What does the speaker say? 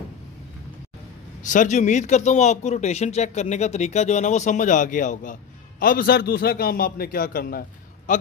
Sir जी उम्मीद करता हूँ आपको रोटेशन चेक करने का तरीका जो है ना वो समझ आ गया होगा। अब सर दूसरा काम आपने क्या करना है,